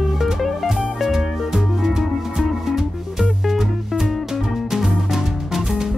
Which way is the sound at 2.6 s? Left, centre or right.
Centre.